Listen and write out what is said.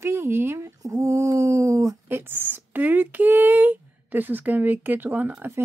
Theme, ooh, it's spooky. This is going to be a good one, I think.